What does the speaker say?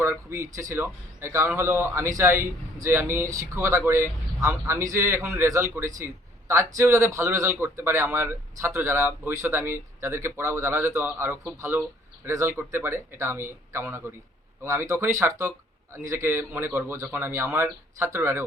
করার খুবই ইচ্ছে ছিল। এর কারণ হলো আমি চাই যে আমি শিক্ষকতা করে আমি যে এখন রেজাল্ট করেছি তার চেয়েও যাতে ভালো রেজাল্ট করতে পারে আমার ছাত্র যারা ভবিষ্যতে আমি যাদেরকে পড়াবো তারা যাতে আরও খুব ভালো রেজাল্ট করতে পারে, এটা আমি কামনা করি। এবং আমি তখনই সার্থক নিজেকে মনে করব যখন আমি আমার ছাত্ররাও।